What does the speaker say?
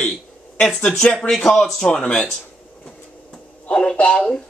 It's the Jeopardy College Tournament. 100,000.